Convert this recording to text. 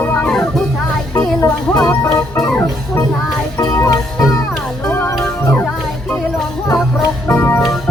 ผู้ชายที่หลวงหัวครก ผู้ชายที่หัวหน้าหลวงผู้ชายที่หลวงหัวครก